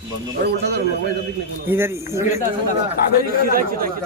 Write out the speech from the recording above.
इधर इकडे.